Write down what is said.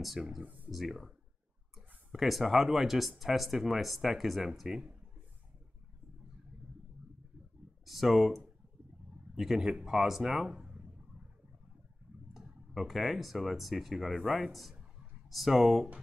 Consumed 0. Okay, so how do I just test if my stack is empty? So you can hit pause now. Okay, so let's see if you got it right. So